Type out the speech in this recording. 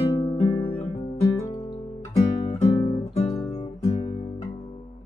(no speech)